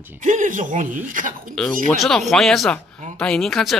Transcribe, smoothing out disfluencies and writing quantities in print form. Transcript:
绝对是黄金，一看。我知道黄颜色，大爷您看这。